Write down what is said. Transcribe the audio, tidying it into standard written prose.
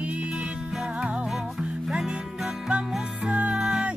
Ikaw, kanindot pa mo.